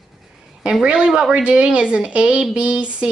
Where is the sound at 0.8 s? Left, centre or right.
Centre.